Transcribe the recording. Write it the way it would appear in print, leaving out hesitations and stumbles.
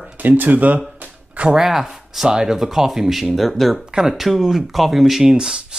into the carafe side of the coffee machine. They're kind of two coffee machines